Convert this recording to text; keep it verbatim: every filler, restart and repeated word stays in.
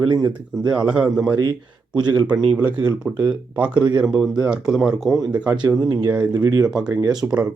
சிவலிங்கத்துக்கு வந்து அழகாக அந்த மாதிரி பூஜைகள் பண்ணி விளக்குகள் போட்டு பார்க்குறதுக்கே ரொம்ப வந்து அற்புதமாக இருக்கும். இந்த காட்சியை வந்து நீங்கள் இந்த வீடியோவில் பார்க்குறீங்க, சூப்பராக இருக்கும்.